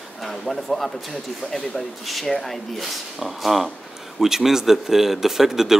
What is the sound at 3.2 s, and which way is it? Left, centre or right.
Speech, centre.